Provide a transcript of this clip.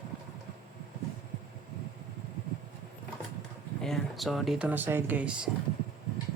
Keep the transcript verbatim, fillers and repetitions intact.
Ayan. So dito na side guys.